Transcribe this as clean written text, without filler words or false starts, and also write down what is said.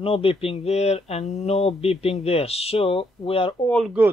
No beeping there and no beeping there. So we are all good.